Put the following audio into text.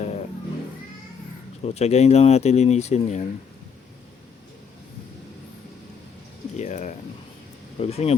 So, tiyagain lang natin linisin yan. Yan. Kung gusto nyo,